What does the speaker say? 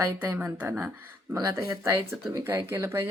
ताई ताई म्हणताना. मग आता ह्या ताईचं तुम्ही काय केलं पाहिजे?